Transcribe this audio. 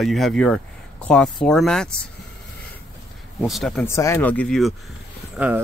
You have your cloth floor mats. We'll step inside and I'll give you a